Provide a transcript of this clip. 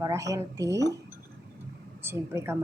Para healthy. Siyempre.